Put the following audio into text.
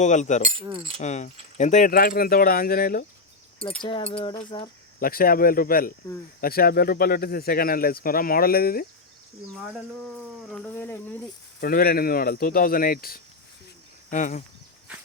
పోగలుగుతారు. ఎంత ఈ ట్రాక్టర్ ఎంత కూడా ఆంజనేయులు? 1,50,000 సార్. 1,50,000 రూపాయలు. 1,50,000 రూపాయలు పెట్టి సెకండ్ హ్యాండ్లో వేసుకున్నారా? మోడల్ ఏది ఇది? ఈ మోడలు 2008. 2008 మోడల్, 2008.